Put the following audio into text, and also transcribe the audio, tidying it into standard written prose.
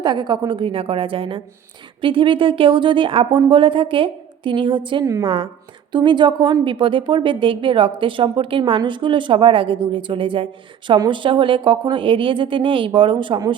তাকে কখনো ঘৃণা করা যায় না। পৃথিবীতে কেউ যদি আপন বলে থাকে, তিনি হচ্ছেন মা। তুমি যখন বিপদে পড়বে, দেখবে রক্তের সম্পর্কের মানুষগুলো সবার আগে দূরে চলে যায়। সমস্যা হলে কখনো এড়িয়ে যেতে নেই, বরং সমস্যা।